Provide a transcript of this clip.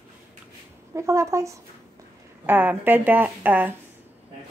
What do you call that place? Bed Bath.